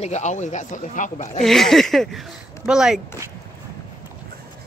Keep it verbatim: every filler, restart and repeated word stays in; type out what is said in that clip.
Nigga always got something to talk about. That's But like.